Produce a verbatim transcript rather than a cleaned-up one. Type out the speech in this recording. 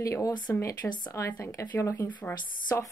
Really awesome mattress, I think, if you're looking for a soft